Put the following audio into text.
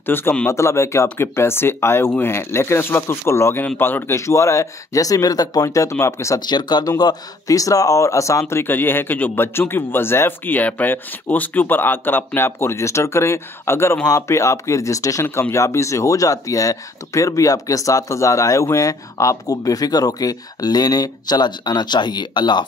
तो इसका मतलब है कि आपके पैसे आए हुए हैं। लेकिन इस वक्त उसको login and password का इशू आ रहा है। जैसे ही मेरे तक पहुंचता है तो मैं आपके साथ शेयर कर दूंगा। तीसरा और आसान तरीका यह है कि जो बच्चों की वज़ैफ़ की ऐप है उसके ऊपर आकर अपने आप को रजिस्टर करें। अगर वहाँ पे आपकी रजिस्ट्रेशन कामयाबी से हो जाती है तो फिर भी आपके 7000 आए हुए हैं, आपको बेफिक्र होकर लेने चला जाना चाहिए। अल्लाह।